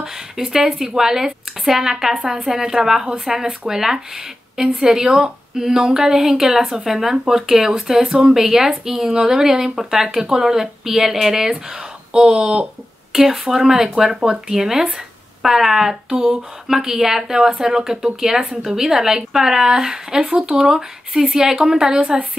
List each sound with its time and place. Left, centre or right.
0.0 s speech: centre
12.1 s speech: right
13.1 s speech: centre